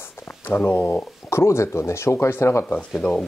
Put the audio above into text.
クローゼットをね、紹介してなかったんですけど、